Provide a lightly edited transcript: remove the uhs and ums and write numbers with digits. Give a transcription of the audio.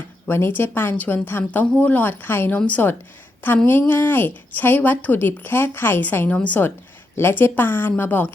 วันนี้เจ๊ปานชวนทำเต้าหู้หลอดไข่นมสดทำง่ายๆ ใช้วัตถุดิบแค่ไข่ใส่นมสด และเจ๊ปานมาบอก